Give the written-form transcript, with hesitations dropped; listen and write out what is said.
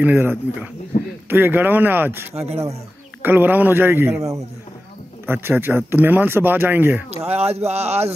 3000 आदमी का। तो ये गड़ावन है आज? हाँ, गड़ावन है। कल वरावन हो जाएगी? कल वरावन हो जाएगी। अच्छा, तो मेहमान सब आ जाएंगे? आज।